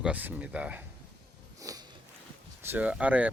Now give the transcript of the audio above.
같습니다. 저 아래.